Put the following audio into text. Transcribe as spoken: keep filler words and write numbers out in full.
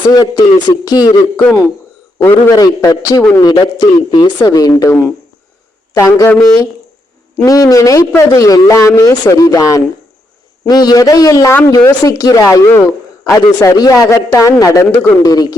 விஷயத்தில் சிக்கியிருக்கும் ஒருவரை பற்றி உன்னிடத்தில் பேச வேண்டும். தங்கமே, நீ நினைப்பது எல்லாமே சரிதான். நீ எதையெல்லாம் யோசிக்கிறாயோ அது சரியாகத்தான் நடந்து கொண்டிருக்கிறது.